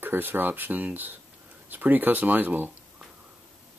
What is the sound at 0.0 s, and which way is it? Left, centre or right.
Speech, right.